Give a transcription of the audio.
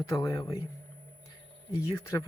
Металевий. І їх треба.